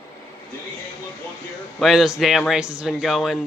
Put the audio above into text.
The way this damn race has been going,